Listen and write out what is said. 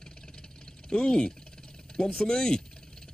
Ooh, one for me.